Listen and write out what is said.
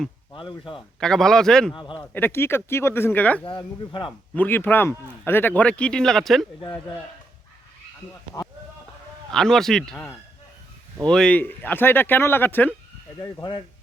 ওয়ালাইকুম সালাম। কাকা ভালো আছেন? হ্যাঁ, ভালো আছি। এটা কি কি করতেছেন কাকা? এটা মুরগি ফার্ম। মুরগির ফার্ম। আচ্ছা, এটা ঘরে কি টিন লাগাচ্ছেন? এটা আনোয়ার সিট। হ্যাঁ। ওই আচ্ছা, এটা কেন লাগাচ্ছেন? এটা ওই ঘরের।